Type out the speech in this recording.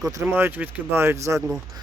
Тримають, відкидають задню.